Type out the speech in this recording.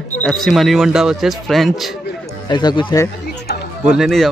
FC Manikonda versus French ऐसा कुछ है, बोलने नहीं।